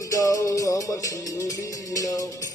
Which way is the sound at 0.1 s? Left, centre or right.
Left.